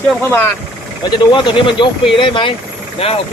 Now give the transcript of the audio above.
ชื่อมเข้ามา เราจะดูว่าตัวนี้มันยกฟรีได้ไหมนะโอเค